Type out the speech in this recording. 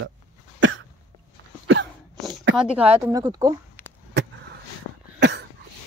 कहाँ दिखाया तुमने खुद को?